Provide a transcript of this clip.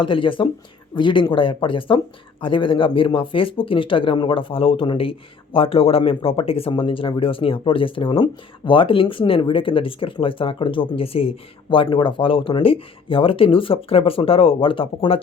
తెలియజేస్తాం. విజిటింగ్ కూడా ఏర్పాటు చేస్తాం. అదేవిధంగా మీరు మా ఫేస్బుక్, ఇన్స్టాగ్రామ్ను కూడా ఫాలో అవుతుండండి. వాటిలో కూడా మేము ప్రాపర్టీకి సంబంధించిన వీడియోస్ని అప్లోడ్ చేస్తూనే ఉన్నాం. వాటి లింక్స్ని నేను వీడియో కింద డిస్క్రిప్షన్లో ఇస్తాను. అక్కడ నుంచి ఓపెన్ చేసి వాటిని కూడా ఫాలో అవుతుండండి. ఎవరైతే న్యూ సబ్స్క్రైబర్స్ ఉంటారో వాళ్ళు తప్పకుండా.